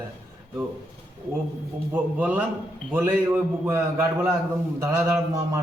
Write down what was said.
তো ও বললাম, বলেই ওই গার্ডগুলা একদম ধাড়া ধাড়।